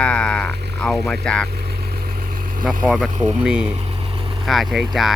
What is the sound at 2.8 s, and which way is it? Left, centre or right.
Speech, centre.